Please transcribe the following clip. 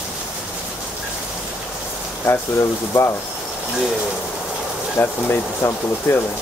That's what it was about. Yeah. That's what made the temple appealing.